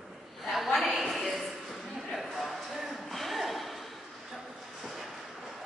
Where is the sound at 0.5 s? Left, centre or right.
Centre.